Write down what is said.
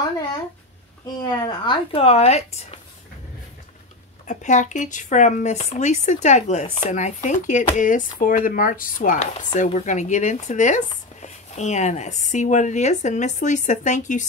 Donna, and I got a package from Miss Lisa Douglas, and I think it is for the March swap. So we're going to get into this and see what it is. And Miss Lisa, thank you.